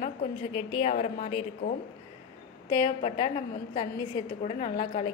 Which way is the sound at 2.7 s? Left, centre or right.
Centre.